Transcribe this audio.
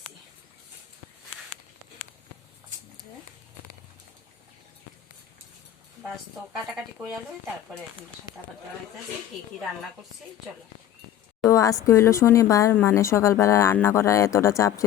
বাস তো কাটাকাটি করে আলো, তারপরে তোমার সাথে আবার দেখা হইতেছে কি কি রান্না করছি, চলো। তো আজকে হইলো শনিবার, মানে সকালবেলা রান্না করার এতটা চাপ ছিল।